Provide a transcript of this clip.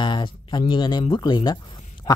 Như anh em vứt liền đó. Hoặc.